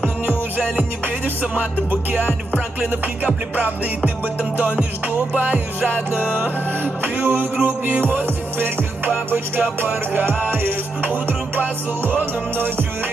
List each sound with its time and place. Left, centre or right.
0.0 s music: right
6.3 s music: right